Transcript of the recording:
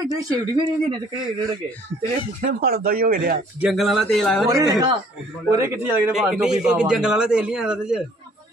इद्धर शेवटी भी नहीं देने ते घरे रखे। तेरे पूरे बाल उद्दा ही हो गए। जंगल आह्ला तेल आया। ओह्दे देखा, ओह्दे कित्थे चले गए बाल, टोपी पा। इक जंगल आह्ला तेल नहीं आया ओह्दे च।